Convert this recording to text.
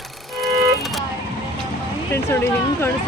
Friends, ನೋಡಿ ಹೆಂಗೆ ಕಾಣಿಸ್ತಾ.